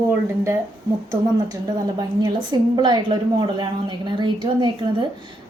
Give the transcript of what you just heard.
ഗോൾഡിന്റെ മുത്തും വന്നിട്ടുണ്ട്. നല്ല ഭംഗിയുള്ള സിമ്പിളായിട്ടുള്ള ഒരു മോഡലാണ് വന്നേക്കുന്നത്. റേറ്റ് വന്നേക്കുന്നത്.